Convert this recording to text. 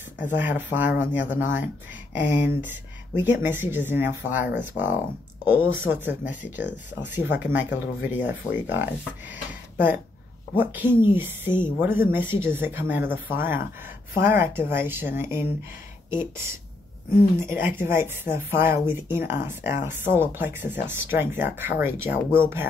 As I had a fire on the other night, and we get messages in our fire as well. All sorts of messages. I'll see if I can make a little video for you guys. But what can you see? What are the messages that come out of the fire? Fire activation, it activates the fire within us, our solar plexus, our strength, our courage, our willpower.